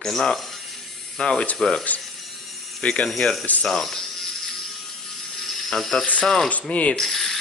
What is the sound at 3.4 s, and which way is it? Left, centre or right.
Mechanisms, left.